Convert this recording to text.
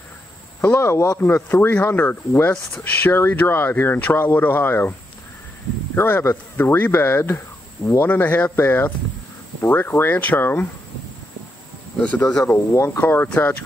Hello, welcome to 300 West Sherry Drive here in Trotwood, Ohio. Here I have a 3-bed, 1.5 bath, brick ranch home. This it does have a one-car attached